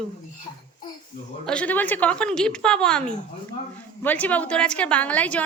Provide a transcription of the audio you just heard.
ও শুধু বলছে কখন গিফট পাবো আমি। বলছি বাবু তোর আজকে বাংলায়।